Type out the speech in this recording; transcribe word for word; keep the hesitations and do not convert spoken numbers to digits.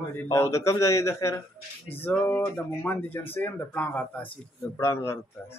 او د کوم ځای د خیره؟ زه د مومند ایجنسۍ یم، د پړانګ غار تحصیل. د پړانګ غار تحصیل.